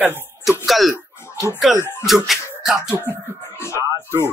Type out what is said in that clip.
Tukkal. Tukkal. Katu. Katu.